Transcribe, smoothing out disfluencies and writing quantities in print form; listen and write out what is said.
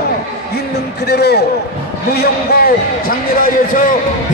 있는 그대로 무연고 장례라에서.